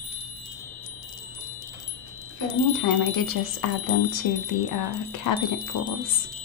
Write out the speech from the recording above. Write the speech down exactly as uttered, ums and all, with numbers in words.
For the meantime, I did just add them to the uh, cabinet pulls.